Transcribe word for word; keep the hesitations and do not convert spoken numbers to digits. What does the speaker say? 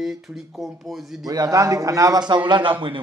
Tuli composed. Bwe yatandika n'abasabula nammwe ne.